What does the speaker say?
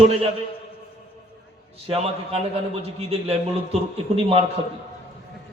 চলে যাবে। সে আমাকে কানে কানে বলছে, কি দেখলে? আমি বললাম, তোর এখনই মার খাবি।